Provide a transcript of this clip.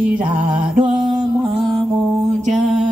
Zam duab muag mus ntsia.